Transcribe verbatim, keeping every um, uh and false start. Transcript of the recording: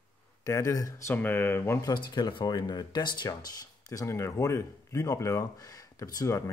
Det er det, som øh, OnePlus de kalder for en øh, dash charge. Det er sådan en øh, hurtig lynoplader, der betyder, at man